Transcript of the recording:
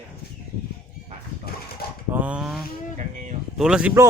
อ๋อ ตัวละ 10 โล